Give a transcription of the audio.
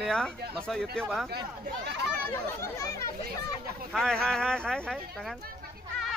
Ya, masuk YouTube ah. Hai hai hai hai hai, tangan.